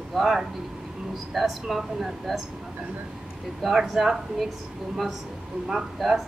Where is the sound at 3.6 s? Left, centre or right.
Centre.